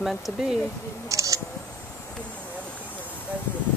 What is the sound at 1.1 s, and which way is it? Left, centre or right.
Speech, right.